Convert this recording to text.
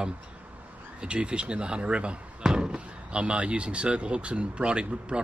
Jew fishing in the Hunter River. I'm using circle hooks and Brodick